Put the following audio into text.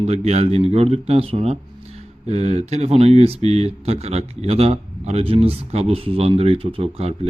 Geldiğini gördükten sonra telefona USB'yi takarak ya da aracınız kablosuz Android Auto CarPlay.